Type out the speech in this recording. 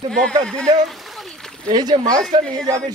বকা দিলেও এই যে মাছটা নিয়ে যাবে।